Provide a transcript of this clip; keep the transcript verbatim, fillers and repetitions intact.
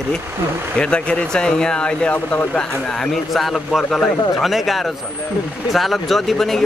हेर्दाखेरि चाहिँ यहाँ अहिले अब तपाईँको हामी चालक वर्गलाई झनै गाह्रो छ। चालक जति पनि।